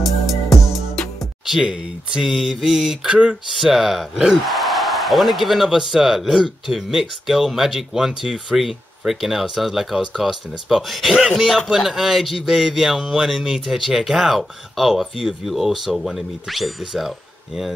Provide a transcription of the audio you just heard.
JTV crew, salute! I want to give another salute to Mixed Girl Magic 123. Freaking hell, sounds like I was casting a spell. Hit me up on the IG, baby, and wanted me to check out. Oh, a few of you also wanted me to check this out. You know what I'm